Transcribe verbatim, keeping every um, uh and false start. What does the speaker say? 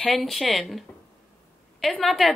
Tension. It's not that.